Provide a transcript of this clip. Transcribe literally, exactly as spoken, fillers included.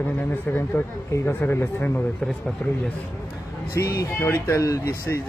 También en este evento que iba a ser el estreno de tres patrullas. Sí, ahorita el dieciséis.